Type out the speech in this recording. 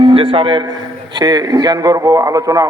যে স্যারের সে জ্ঞানগর্ভ আলোচনা।